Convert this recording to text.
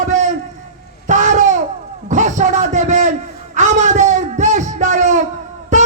তারও ঘোষণা দেবেন আমাদের দেশ নায়ক।